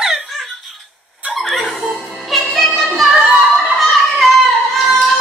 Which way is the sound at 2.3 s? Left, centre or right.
Centre.